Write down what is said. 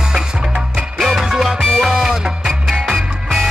Love is what we want.